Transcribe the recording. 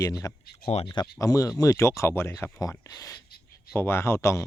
เย็นครับ ฮ้อนครับ เอามือจกเข้าบ่ได้ครับ ฮ้อน เพราะว่าเฮาต้อง